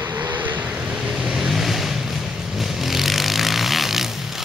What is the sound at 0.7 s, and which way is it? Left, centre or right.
Vehicle, right.